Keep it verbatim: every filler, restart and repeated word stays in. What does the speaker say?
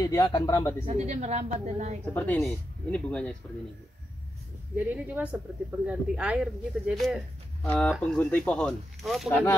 Dia akan merambat di sini. Nanti dia merambat dan naik. Seperti ini. Ini bunganya seperti ini, Bu. Jadi ini juga seperti pengganti air begitu. Jadi uh, pengganti pohon. Oh, pengganti. Karena